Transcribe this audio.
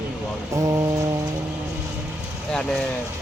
အော် အဲ့ဒါနဲ့။